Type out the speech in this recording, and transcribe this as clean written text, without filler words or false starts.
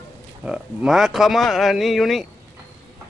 ມາ ເຂົ້າມາ ອັນນີ້ຢູ່ນີ້.